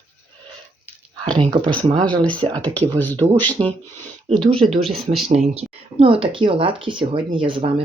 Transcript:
Гарненько просмажилися, а такі воздушні і дуже-дуже смачненькі. Ну, отакі оладки сьогодні я з вами.